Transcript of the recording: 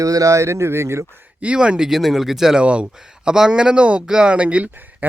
20,000 രൂപയെങ്കിലും ഈ വണ്ടിക്ക് നിങ്ങൾക്ക് ചിലവാകും. അപ്പോൾ അങ്ങനെ നോക്കുകയാണെങ്കിൽ